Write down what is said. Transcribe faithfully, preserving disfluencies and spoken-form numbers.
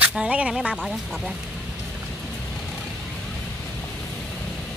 Rồi lấy cái này mấy ba bỏ vô, bọc lên.